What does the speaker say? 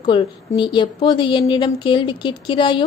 நீ எப்போது என்னிடம் கேள்வி கேட்கிறாயோ?